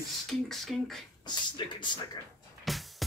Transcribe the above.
Skink, skink, snicket, snicket.